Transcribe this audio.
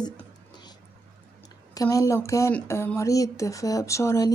كمان لو كان مريض فبشارة.